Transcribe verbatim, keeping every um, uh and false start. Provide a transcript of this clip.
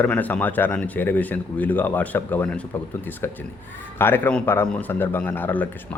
అవసరమైన సమాచారాన్ని చేరవేసేందుకు వీలుగా వాట్సాప్ గవర్నెన్స్ ప్రభుత్వం తీసుకొచ్చింది. కార్యక్రమం ప్రారంభం సందర్భంగా నారా లోకేష్.